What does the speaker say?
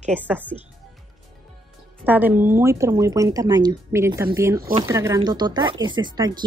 Que es así. Está de muy pero muy buen tamaño. Miren, también otra grandotota es esta.